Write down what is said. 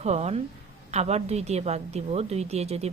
এখন আবার 2 দিয়ে ভাগ দিব। 2 দিয়ে যদি